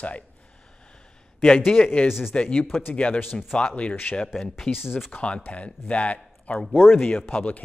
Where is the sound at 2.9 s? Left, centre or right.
Left.